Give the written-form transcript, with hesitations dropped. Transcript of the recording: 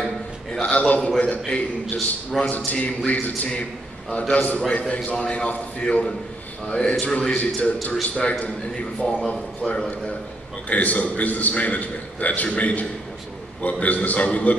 And I love the way that Peyton just runs a team, leads a team, does the right things on and off the field, and it's real easy to respect and even fall in love with a player like that. Okay, so business management, that's your major. Absolutely. What business are we looking